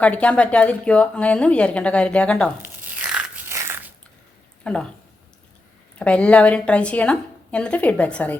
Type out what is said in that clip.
കടിക്കാൻ പറ്റാതിരിക്കുമോ അങ്ങനെയൊന്നും വിചാരിക്കേണ്ട കാര്യമില്ല. കണ്ടോ കണ്ടോ. അപ്പോൾ എല്ലാവരും ട്രൈ ചെയ്യണം, എന്നിട്ട് ഫീഡ്ബാക്ക്സ് അറിയിക്കണം.